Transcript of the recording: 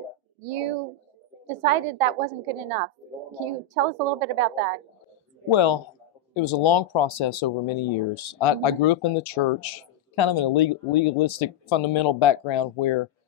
You decided that wasn't good enough. Can you tell us a little bit about that? Well, it was a long process over many years. I grew up in the church, kind of in a legalistic fundamental background where